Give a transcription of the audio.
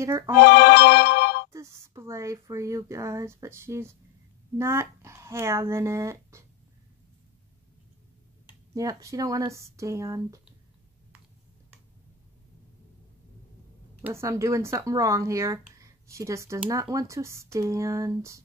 Get her on display for you guys, but she's not having it. Yep, she don't want to stand. Unless I'm doing something wrong here. She just does not want to stand.